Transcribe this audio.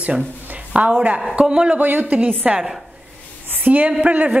Ahora, ¿cómo lo voy a utilizar? Siempre les